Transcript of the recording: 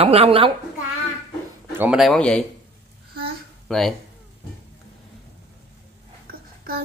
Nóng nóng nóng. Còn bên đây món gì? Hả? Này. Con.